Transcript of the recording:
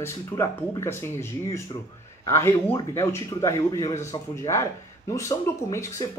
Escritura pública sem registro, a REURB, né, o título da REURB de regularização fundiária, não são documentos que você